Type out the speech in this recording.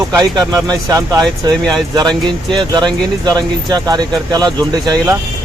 काही करणार नाही, शांत आहेत, संयमी आहेत. जरांगेंनी जरांगेंच्या कार्यकर्त्याला, झुंडशाहीला.